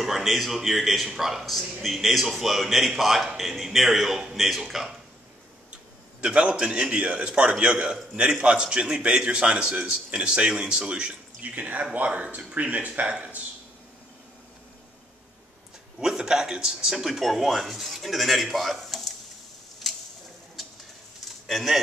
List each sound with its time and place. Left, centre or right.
0.0 s a man's voice: centre
6.2 s a man's voice: centre
11.5 s a man's voice: right
16.0 s a man's voice: centre
19.8 s a sound: centre